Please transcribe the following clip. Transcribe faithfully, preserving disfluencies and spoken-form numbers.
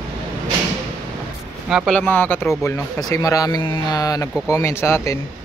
Nga pala mga katrobol, no, kasi maraming uh, nagko-comment sa atin.